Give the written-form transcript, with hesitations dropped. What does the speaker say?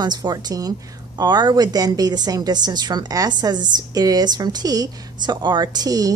One's 14. R would then be the same distance from S as it is from T, so RT.